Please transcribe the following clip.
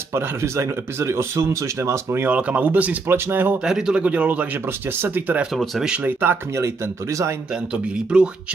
Spadá do designu epizody 8, což nemá s klonými válkama vůbec nic společného. Tehdy to Lego dělalo tak, že prostě sety, které v tom roce vyšly, tak měli tento design, tento bílý pruh,